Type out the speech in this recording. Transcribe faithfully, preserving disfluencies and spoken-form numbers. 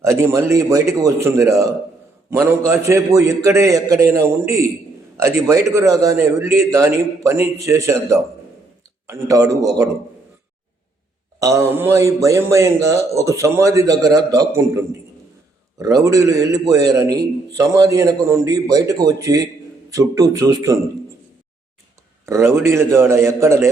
అది మళ్ళీ బయటకు వస్తుందిరా. మనం కాసేపు ఇక్కడే ఎక్కడైనా ఉండి అది బయటకు రాగానే వెళ్ళి దాని పని చేసేద్దాం అంటాడు ఒకడు. ఆ అమ్మాయి భయం భయంగా ఒక సమాధి దగ్గర దాక్కుంటుంది. రౌడీలు వెళ్ళిపోయారని సమాధి వెనక నుండి బయటకు వచ్చి చుట్టూ చూస్తుంది. రౌడీల జాడ ఎక్కడ.